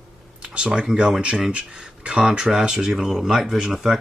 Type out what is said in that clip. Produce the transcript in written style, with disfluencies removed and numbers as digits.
So I can go and change the contrast. There's even a little night vision effect.